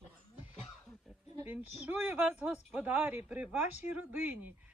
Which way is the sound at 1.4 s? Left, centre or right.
Right.